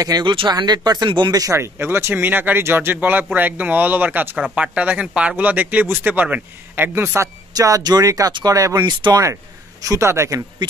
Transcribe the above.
দেখেন এগুলো হচ্ছে 100% বোম্বে শাড়ি, এগুলো হচ্ছে মিনাকারি জর্জেট বলা হয়, পুরো একদম অল ওভার কাজ করা। পাটটা দেখেন, পাড়গুলো দেখলেই বুঝতে পারবেন একদম সাচ্চা জরির কাজ করা এবং স্টোনের সুতা দেখেন।